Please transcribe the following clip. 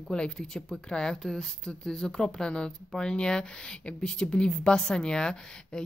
W ogóle i w tych ciepłych krajach to jest okropne, no totalnie jakbyście byli w basenie.